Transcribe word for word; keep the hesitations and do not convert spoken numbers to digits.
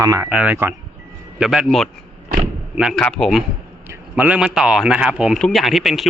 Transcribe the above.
หมากอะไรก่อน เดี๋ยวแบตหมด นะครับผม มาเริ่มมาต่อนะครับผมทุกอย่างที่เป็นคิ้ว